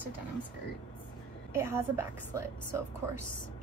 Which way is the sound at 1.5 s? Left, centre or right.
Centre.